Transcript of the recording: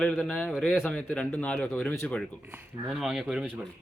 തന്നെ ഒരേ സമയത്ത് 2ഉം 4ഉം ഒക്കെ ഒരുമിച്ച് പഴുക്കും, 3 മാങ്ങയൊക്കെ ഒരുമിച്ച് പഴുക്കും.